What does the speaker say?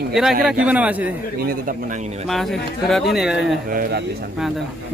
Kira-kira gimana, Mas, ini? Ini tetap menang ini, Mas. Masih berat ini kayaknya. Berat pisan. Mantap.